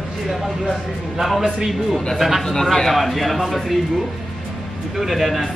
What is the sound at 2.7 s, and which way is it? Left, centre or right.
Speech, centre.